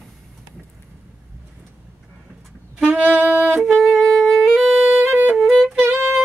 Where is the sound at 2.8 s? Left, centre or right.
Right.